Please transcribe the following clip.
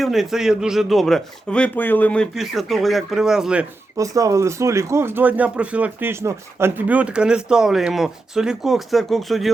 Це є дуже добре. Випоїли ми після того, як привезли, поставили солікокс 2 дня профілактично, антибіотика не ставляємо. Солікокс — це коксодіалог.